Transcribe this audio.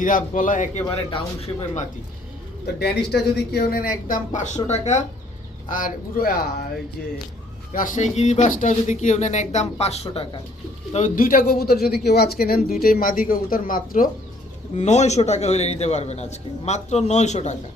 Giraffe গলা, একেবারে down শেপের মাটি। তো ড্যানিশটা যদি কেউ নেন একদম 500 টাকা। আর পুরো এই যে রাজশাহী গিরিবাসটাও যদি কেউ নেন একদম 500 টাকা। তবে দুইটা কবুতর যদি কেউ আজকে নেন, দুইটাই মাদি কবুতর, মাত্র 900 টাকা হলে নিতে পারবেন আজকে, মাত্র 900 টাকা।